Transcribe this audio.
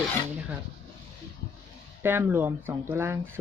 ตรนี้นะครับ แต้มรวม 2 ตัวล่าง